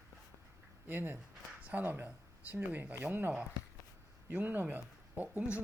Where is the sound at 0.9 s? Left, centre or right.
Right.